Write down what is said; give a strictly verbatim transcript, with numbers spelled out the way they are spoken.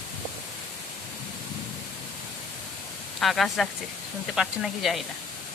আকাশ ডাকছে, শুনতে পাচ্ছ নাকি জানি না।